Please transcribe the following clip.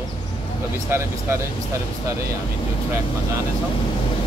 र बिस्तारै बिस्तारै बिस्तारै बिस्तारै हामी त्यो ट्र्याकमा जानेछौँ।